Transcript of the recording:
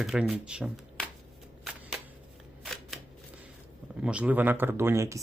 Приграниччя. Можливо, на кордоні якісь.